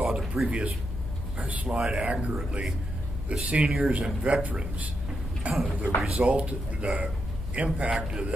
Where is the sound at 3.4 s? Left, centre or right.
Right.